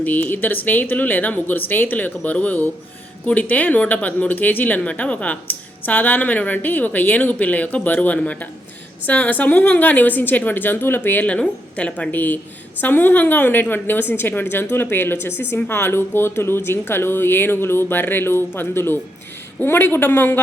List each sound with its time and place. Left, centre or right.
0.0 s speech: left